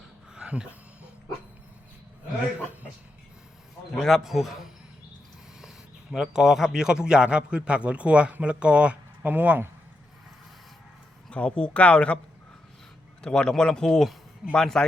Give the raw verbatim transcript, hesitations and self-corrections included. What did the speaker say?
เห็นไหมครับโอ้ มะละกอครับมีครบทุกอย่างครับพืชผักสวนครัวมะละกอมะม่วง เขาภูเก้านะครับ จังหวัดหนองบัวลำพูบ้านสาย